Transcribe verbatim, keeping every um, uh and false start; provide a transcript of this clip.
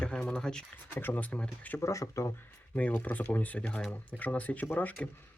Одягаємо на гач. Якщо в нас немає таких чебурашок, то ми його просто повністю одягаємо. Якщо в нас є чебурашки,